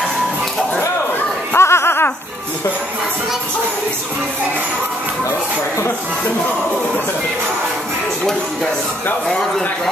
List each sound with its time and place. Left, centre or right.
1.5 s snicker: left